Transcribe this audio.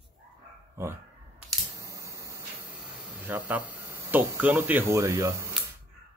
Ó. Já tá tocando terror aí, ó.